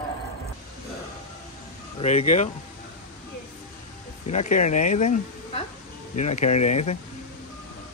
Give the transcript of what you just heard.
Ready to go? Yes. You're not carrying anything? Huh? You're not carrying anything?